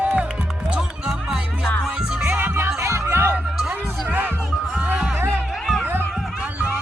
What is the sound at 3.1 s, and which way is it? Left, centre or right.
Music, right.